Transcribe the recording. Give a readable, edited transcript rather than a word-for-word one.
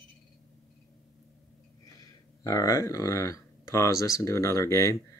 All right, I'm going to pause this and do another game.